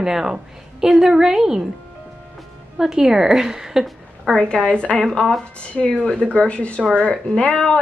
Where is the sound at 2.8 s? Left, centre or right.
Centre.